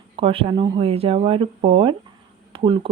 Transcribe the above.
কষানো হয়ে যাওয়ার পর ফুলকপি।